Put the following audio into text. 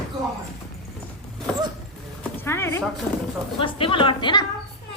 छान आहे रे, बसते मला वाटते ना.